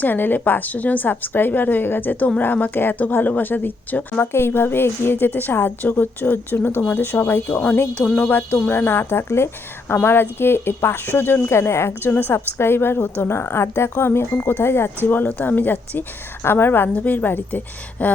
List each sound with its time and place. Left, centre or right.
0.0 s speech: left
4.2 s speech: left
7.9 s speech: left
8.7 s speech: left
11.4 s a woman's voice: left